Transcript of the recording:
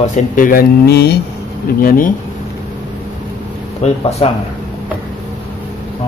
Centerkan ni, dia punya ni. Terus pasang.